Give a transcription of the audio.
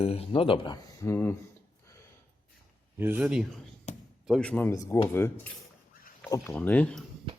No dobra. Jeżeli to już mamy z głowy opony.